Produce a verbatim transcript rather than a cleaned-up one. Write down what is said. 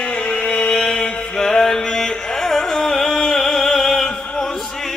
فلأنفسكم.